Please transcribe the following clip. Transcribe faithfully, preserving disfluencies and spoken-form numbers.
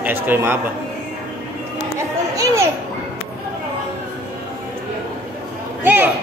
Es krim apa? Es krim ini. Itu.